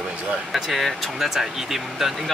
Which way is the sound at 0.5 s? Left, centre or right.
Centre.